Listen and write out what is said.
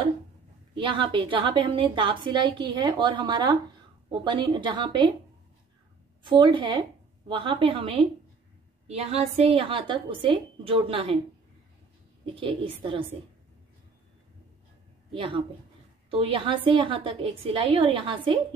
और यहाँ पे जहाँ पे हमने दाब सिलाई की है और हमारा ओपनिंग जहाँ पे फोल्ड है वहाँ पे हमें यहाँ से यहाँ तक उसे जोड़ना है। देखिए इस तरह से यहाँ पे, तो यहाँ से यहाँ तक एक सिलाई और यहाँ से।